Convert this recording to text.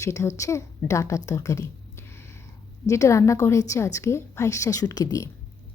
সেটা হচ্ছে ডাঁটার তরকারি, যেটা রান্না করা হয়েছে আজকে ফাইসা শুটকি দিয়ে।